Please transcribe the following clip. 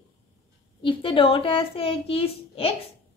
If the daughter's age is X,